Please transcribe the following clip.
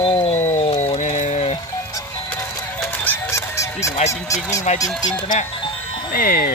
นี่ วิ่งไวจริงๆวิ่งไวจริงๆตัวเนี้ย นี่